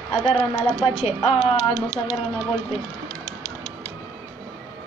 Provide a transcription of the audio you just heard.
Agarran al Apache. ¡Ah! Nos agarran a golpes.